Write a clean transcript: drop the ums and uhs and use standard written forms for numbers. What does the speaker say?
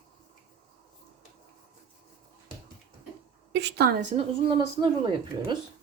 3 tanesini uzunlamasına rulo yapıyoruz.